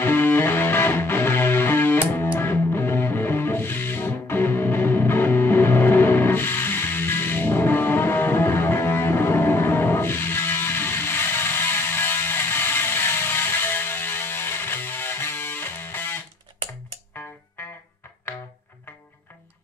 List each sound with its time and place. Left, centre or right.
0.0 s music: left